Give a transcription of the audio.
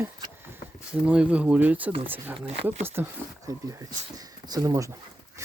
Зі мною вигулюються. Дивіться, гарно їх випустив. Хай бігають. Все не можна.